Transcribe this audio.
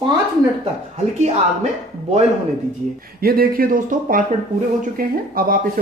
5 minute तक हल्की आग में बॉयल होने दीजिए। ये देखिए दोस्तों, 5 मिनट पूरे हो चुके हैं। अब आप इसे